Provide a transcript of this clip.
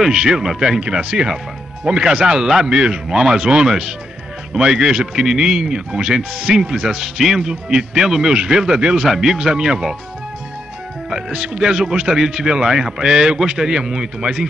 Estrangeiro na terra em que nasci, Rafa. Vou me casar lá mesmo, no Amazonas. Numa igreja pequenininha, com gente simples assistindo e tendo meus verdadeiros amigos à minha volta. Se puderes, eu gostaria de te ver lá, hein, rapaz? É, eu gostaria muito, mas.